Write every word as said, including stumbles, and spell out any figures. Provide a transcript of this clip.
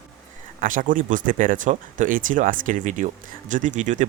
আশা করি বুঝতে পেরেছ। তো এই ছিল আজকের ভিডিও। যদি ভিডিওতে